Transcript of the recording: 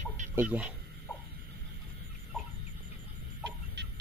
អីយ៉ា។